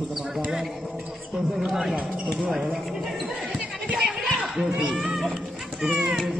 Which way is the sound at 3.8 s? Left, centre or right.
Right.